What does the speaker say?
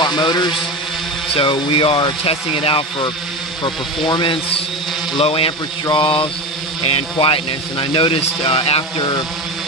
Motors. So we are testing it out for performance, low amperage draws, and quietness. And I noticed after